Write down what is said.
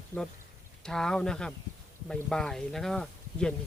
รถเช้านะครับบ่ายๆแล้วก็เย็น